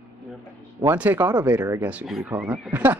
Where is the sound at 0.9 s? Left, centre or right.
Right.